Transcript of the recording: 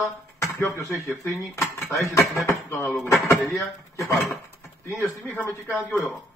Και όποιος έχει ευθύνη θα έχει τις συνέπειες που τον αναλογούν. Τελεία και παύλα. Την ίδια στιγμή είχαμε και κάνα δυο.